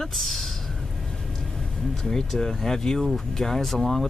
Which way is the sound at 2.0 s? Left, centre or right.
Centre.